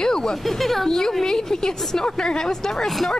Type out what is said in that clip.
You made me a snorter. I was never a snorter.